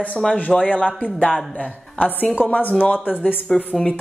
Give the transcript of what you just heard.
Uma joia lapidada. Assim como as notas desse perfume.